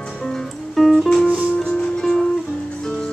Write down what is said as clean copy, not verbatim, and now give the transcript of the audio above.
(no speech)